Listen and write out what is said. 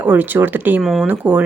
ഒഴിച്ചു കൊടുത്തിട്ട് ഈ 3 കോഴി.